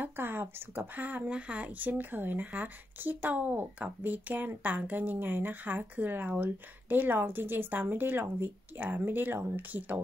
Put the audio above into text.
แล้วกับสุขภาพนะคะ อีกเช่นเคยนะคะคีโตกับวีแกนต่างกันยังไงนะคะ คือเราได้ลองจริงๆสตาร์ไม่ได้ลองคีโต